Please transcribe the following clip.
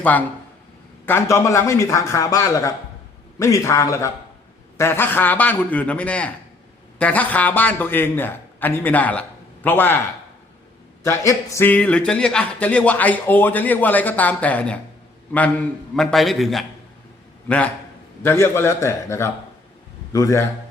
ฟัง กันจอมพลังไม่มีทางคาบ้านหรอกครับ ไม่มีทางหรอกครับ แต่ถ้าคาบ้านคนอื่นนะไม่แน่ แต่ถ้าคาบ้านตัวเองเนี่ย อันนี้ไม่น่าละเพราะว่า จะ FC หรือจะเรียกอะจะเรียกว่า IO จะเรียกว่าอะไรก็ตามแต่เนี่ย มันไปไม่ถึงอ่ะ นะจะเรียกว่าแล้วแต่นะครับ ดูสิฮะ